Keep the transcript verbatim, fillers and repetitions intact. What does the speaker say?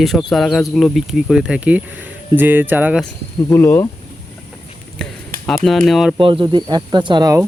এসব চারা গাছগুলো বিক্রি করে থাকি, যে চারা গাছগুলো আপনারা নেওয়ার পর যদি একটা চারাও।